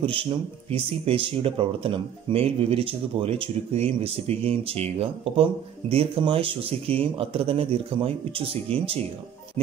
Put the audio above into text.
പുരുഷനും PC പേശിയുടെ പ്രവർത്തനം മേൽ വിവരിച്ചതുപോലെ ചുരുക്കുകയും വികസിപ്പിക്കുകയും ചെയ്യുക. ഒപ്പം ദീർഘമായി ശ്വസിക്കുകയും അത്ര തന്നെ ദീർഘമായി ഉച്ഛ്വസിക്കുകയും ചെയ്യുക.